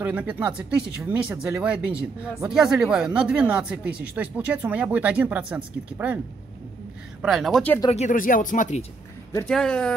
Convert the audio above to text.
На 15 тысяч в месяц заливает бензин. Вот я заливаю на 12 тысяч. То есть, получается, у меня будет 1% скидки, правильно? Правильно. Вот теперь, дорогие друзья, вот смотрите.